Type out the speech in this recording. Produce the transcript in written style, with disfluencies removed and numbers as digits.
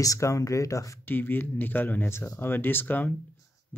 Discount rate of T-bill निकाल भनेको छ। अब डिस्काउन्ट।